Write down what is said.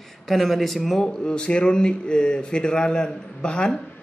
Kana malees immoo seeronni federaalaan bahan.